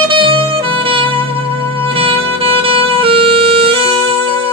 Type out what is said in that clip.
(no speech)